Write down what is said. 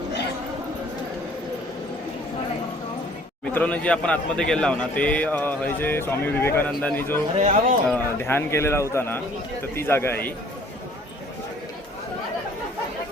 मित्रांनो, जे आपण आतमध्ये गेलो ना, ते हे जे स्वामी विवेकानंदांनी जो ध्यान केलेला होता ना, तर ती जागा आहे ही.